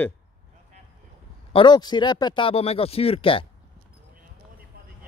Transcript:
A Roxy repetába meg a szürke.